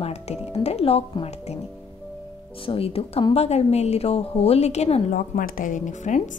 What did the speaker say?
ಮಾಡ್ತೀನಿ, ಅಂದರೆ ಲಾಕ್ ಮಾಡ್ತೀನಿ. ಸೊ ಇದು ಕಂಬಗಳ ಮೇಲಿರೋ ಹೋಲಿಗೆ ನಾನು ಲಾಕ್ ಮಾಡ್ತಾಯಿದ್ದೀನಿ ಫ್ರೆಂಡ್ಸ್.